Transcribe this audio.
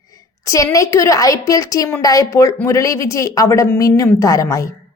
ചെന്നൈക്കൊരു IPL team ഉണ്ടായപ്പോൾ മുരളി വിജയ് അവിടെ മിന്നും താരമായി.